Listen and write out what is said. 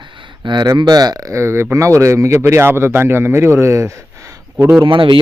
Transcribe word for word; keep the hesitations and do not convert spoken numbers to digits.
ரொம்ப எப்படின்னா ஒரு மிகப்பெரிய ஆபத்தை தாண்டி வந்த மாரி ஒரு கொடூரமான வெயில்.